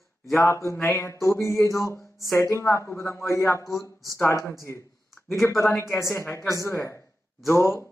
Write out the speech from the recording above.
या आप नए हैं तो भी ये जो सेटिंग मैं आपको बताऊंगा ये आपको स्टार्ट करनी चाहिए। देखिए पता नहीं कैसे हैकर्स जो है, जो